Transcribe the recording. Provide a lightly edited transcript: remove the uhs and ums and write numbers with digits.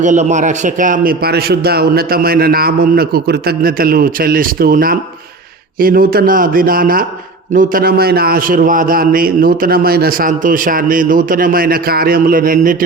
గల మా రక్షక, మీ పరిశుద్ధ ఉన్నతమైన నామమునకు కృతజ్ఞతలు చెల్లిస్తూ ఉన్నాం. ఈ నూతన దినాన నూతనమైన ఆశీర్వాదాన్ని, నూతనమైన సంతోషాన్ని, నూతనమైన కార్యములన్నిటి.